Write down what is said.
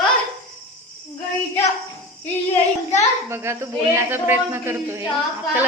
बघा, तो बोलण्याचा प्रयत्न करतोय. आपल्याला.